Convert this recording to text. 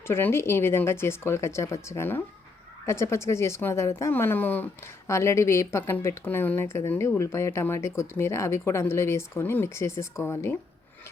చూడండి, ఈ విధంగా చేసుకోవాలి కచ్చాపచ్చగాన. కచ్చాపచ్చగా చేసుకున్న తర్వాత మనము ఆల్రెడీ వేపి పక్కన పెట్టుకునేవి ఉన్నాయి కదండి, ఉల్లిపాయ, టమాటా, కొత్తిమీర, అవి కూడా అందులో వేసుకొని మిక్స్ చేసేసుకోవాలి.